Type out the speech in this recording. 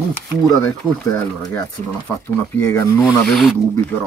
Rottura del coltello, ragazzi, non ha fatto una piega, non avevo dubbi, però.